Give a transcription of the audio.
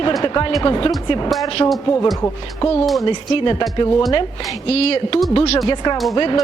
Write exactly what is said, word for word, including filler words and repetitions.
Вертикальні конструкції першого поверху, колони, стіни та пілони. І тут дуже яскраво видно.